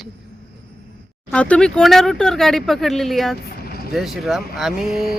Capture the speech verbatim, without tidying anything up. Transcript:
हा, तुम्ही कोण्या रूटवर गाडी पकडलेली आज? जय श्रीराम. आम्ही.